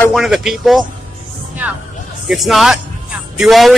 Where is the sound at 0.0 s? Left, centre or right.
Centre.